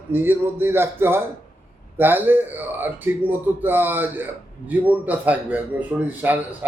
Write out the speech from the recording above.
নিজের মধ্যেই রাখতে হয়, তাহলে ঠিক মতো তা জীবনটা থাকবে আর শরীর।